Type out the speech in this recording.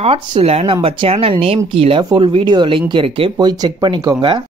ஷார்ட்ஸில் நம்ம channel name கீழே full video link இருக்குது, போய் செக் பண்ணிக்கோங்க.